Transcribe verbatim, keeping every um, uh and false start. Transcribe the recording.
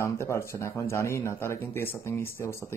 জানতে পারছে না, এখন জানেই না, তারা কিন্তু এর সাথে মিশছে, ওর সাথে।